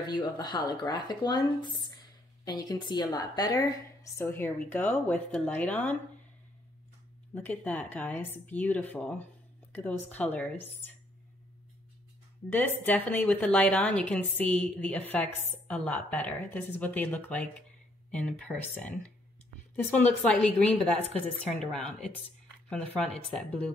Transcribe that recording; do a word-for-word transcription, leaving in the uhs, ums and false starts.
View of the holographic ones, and you can see a lot better. So here we go with the light on. Look at that, guys, beautiful. Look at those colors. This definitely with the light on, you can see the effects a lot better. This is what they look like in person. This one looks slightly green, but that's because it's turned around. It's from the front, it's that blue.